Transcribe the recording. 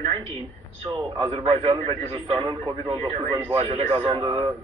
Azərbaycanın və Gürcüstanın COVID-19-la mübarizədə qazandığı.